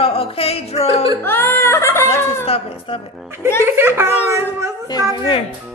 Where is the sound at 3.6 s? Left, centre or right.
Right.